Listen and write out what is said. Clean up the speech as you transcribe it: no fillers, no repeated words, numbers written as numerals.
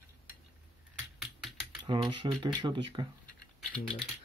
Хорошая трещоточка. Да.